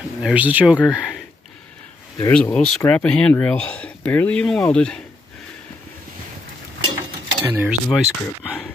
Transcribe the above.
There's the choker. There's a little scrap of handrail, barely even welded. And there's the vice grip.